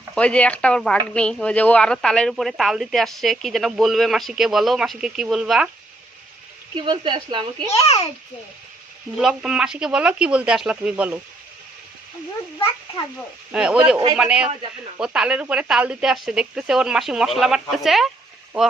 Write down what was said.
ওই যে একটা ওর ভাগ্নি, ওই যে ও আরো তালের উপরে তাল দিতে আসছে, কি যেন বলবে মাসিকে, বলো মাসিকে কি বলবা? কি বলতে আসলে আমাকে? ব্লগ মাসিকে বলো কি বলতে আসলা তুমি, বলো। দুধ ভাত খাবো। হ্যাঁ, ওই যে ও মানে ও তালের উপরে তাল দিতে আসছে, দেখতেছে ওর মাসি মশলা বাটতেছে, ও।